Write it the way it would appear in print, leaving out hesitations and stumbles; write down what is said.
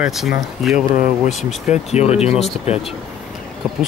Цена евро 85, евро 95. Капуста.